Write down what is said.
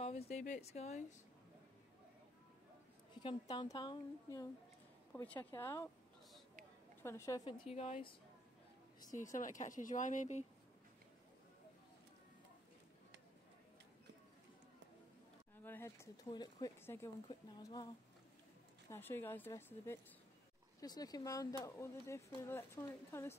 Father's Day bits, guys. If you come downtown, probably check it out. Just trying to show everything to you guys. See something that catches your eye, maybe. I'm going to head to the toilet quick because they're going quick now as well. And I'll show you guys the rest of the bits. Just looking round at all the different electronic kind of